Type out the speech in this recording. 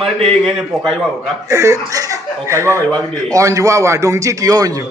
Mar deye ing'e ni pok aywago ka. Ok aywago ywag deye. Onj wawa, dong' nitie kionjo.